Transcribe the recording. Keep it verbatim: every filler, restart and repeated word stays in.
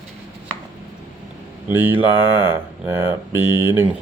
ลีลานะฮะปี